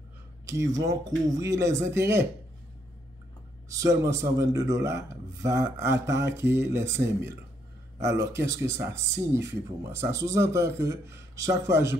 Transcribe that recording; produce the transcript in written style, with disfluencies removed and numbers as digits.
Qui vont couvrir les intérêts. Seulement 122 $ va attaquer les 5000. Alors, qu'est-ce que ça signifie pour moi? Ça sous-entend que chaque fois que je